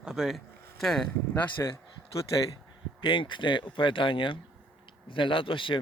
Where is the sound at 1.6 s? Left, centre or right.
Left.